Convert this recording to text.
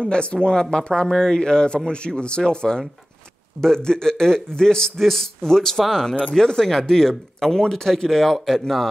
That's the one my primary, if I'm going to shoot with a cell phone. But this looks fine. Now, the other thing I did, I wanted to take it out at night.